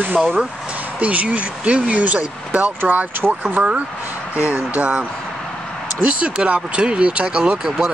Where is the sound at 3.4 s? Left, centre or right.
Right.